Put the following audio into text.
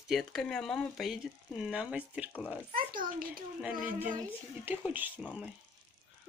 С детками, а мама поедет на мастер-класс. На леденцы. И ты хочешь с мамой?